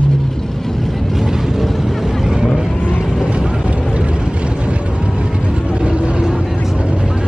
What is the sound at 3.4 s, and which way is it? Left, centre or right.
Vehicle, right.